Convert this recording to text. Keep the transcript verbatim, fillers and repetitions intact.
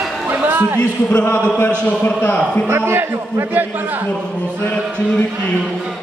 Суддівську бригаду першого форта фіналу Кубку України з хортингу серед чоловіків.